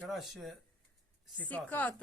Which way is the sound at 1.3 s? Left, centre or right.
Centre.